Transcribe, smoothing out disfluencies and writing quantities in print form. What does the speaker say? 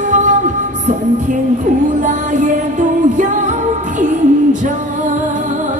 酸甜苦辣也都要品尝。